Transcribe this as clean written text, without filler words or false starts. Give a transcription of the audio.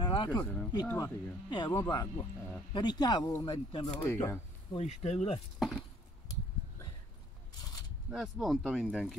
Látod? Köszönöm. Itt van. Igen. El van vágva. El. Pedig távol mentem rajta. Igen. Ó, Isten. De ezt mondta mindenki.